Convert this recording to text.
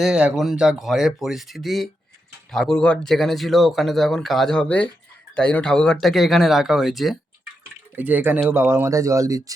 এখন যা ঘরের পরিস্থিতি, ঠাকুর ঘর যেখানে ছিল ওখানে তো এখন কাজ হবে, তাই জন্য ঠাকুর ঘরটাকে এখানে রাখা হয়েছে। এই যে এখানে ও বাবার মাথায় জল দিচ্ছে।